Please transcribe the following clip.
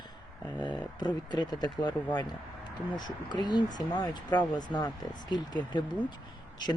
про відкрите декларування. Тому що українці мають право знати, скільки гребуть. Чи